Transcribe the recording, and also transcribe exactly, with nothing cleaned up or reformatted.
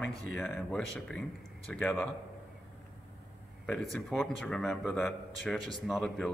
Here and worshiping together. But it's important to remember that church is not a building.